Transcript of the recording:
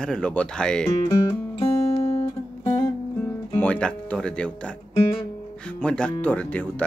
ল'ব ধায়ে। মই ডাক্তৰ দেউতাক, মই ডাক্তৰ দেউতাক।